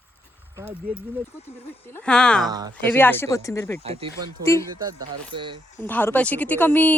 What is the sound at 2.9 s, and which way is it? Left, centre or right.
Speech, centre.